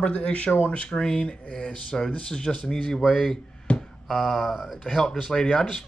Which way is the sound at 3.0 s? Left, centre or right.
Centre.